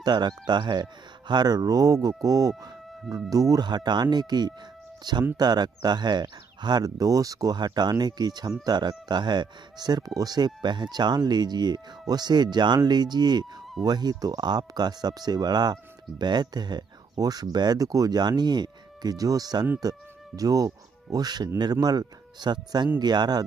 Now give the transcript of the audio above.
रखता है, हर रोग को दूर हटाने की क्षमता रखता है, हर दोष को हटाने की क्षमता रखता है। सिर्फ उसे पहचान लीजिए, उसे जान लीजिए, वही तो आपका सबसे बड़ा वैद्य है। उस वैद्य को जानिए कि जो संत, जो उस निर्मल सत्संग 11।